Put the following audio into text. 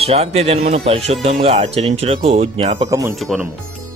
విశ్రాంతి దినమును పరిశుద్ధంగా ఆచరించుటకు జ్ఞాపకం ఉంచుకొనుము.